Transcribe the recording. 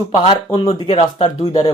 পাহাড়, অন্যদিকে রাস্তার দুই ধারে।